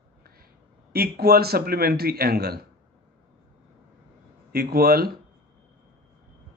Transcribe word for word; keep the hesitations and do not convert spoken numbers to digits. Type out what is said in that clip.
Equal supplementary angle, equal.